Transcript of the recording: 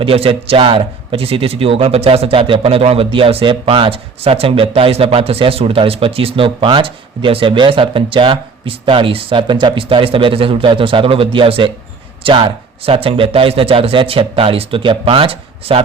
વધી આવશે 4. પછી 70 70 49, 4 53, 3 વધી આવશે 5. 7 છંગ 42 5 થશે 47. 25નો 5 વધી આવશે 2. 7 પંચા 45, 7 પંચા 45 2 થશે 47નો 7 વધી આવશે 4. 7 છંગ 42 4 થશે 46. તો કે 5 7.